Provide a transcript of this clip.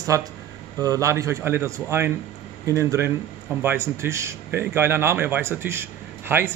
Hat, lade ich euch alle dazu ein. Innen drin am weißen Tisch. Hey, geiler Name, weißer Tisch. Heiße.